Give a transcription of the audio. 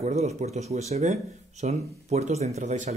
Acuerdo? Los puertos USB son puertos de entrada y salida.